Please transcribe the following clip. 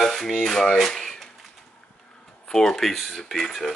Left me like 4 pieces of pizza.